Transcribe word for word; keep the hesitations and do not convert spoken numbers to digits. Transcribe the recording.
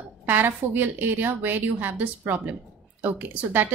parafoveal area where you have this problem. Okay, so that